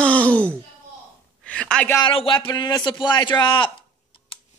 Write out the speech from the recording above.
No! I got a weapon and a supply drop!